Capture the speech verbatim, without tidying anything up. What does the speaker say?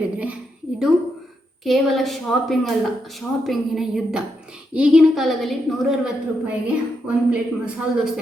ಇದು ಕೇವಲ ಶಾಪಿಂಗ್ ಅಲ್ಲ, ಶಾಪಿಂಗಿನ ಯುದ್ಧ. ಈಗಿನ ಕಾಲದಲ್ಲಿ ನೂರರವತ್ತು ರೂಪಾಯಿಗೆ ಒಂದು ಪ್ಲೇಟ್ ಮಸಾಲೆ ದೋಸೆ.